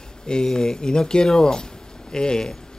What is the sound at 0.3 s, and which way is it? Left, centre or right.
Speech, centre.